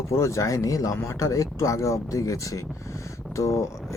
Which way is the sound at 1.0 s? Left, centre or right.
Left.